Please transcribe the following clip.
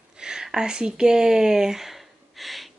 Así que.